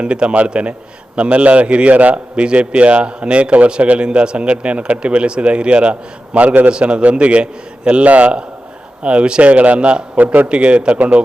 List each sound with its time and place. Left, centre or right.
0.0 s a man's voice: right
10.2 s speech: right
10.5 s a man's voice: right